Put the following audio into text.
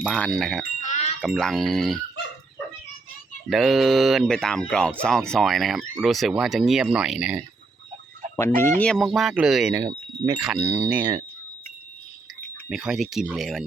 บ้านนะครับ กำลัง เดินไปตามกรอกซอกซอยนะครับ รู้สึกว่าจะเงียบหน่อยนะฮะ วันนี้เงียบมากๆเลยนะครับไม่ขันเนี่ย ไม่ค่อยได้กินเลยวัน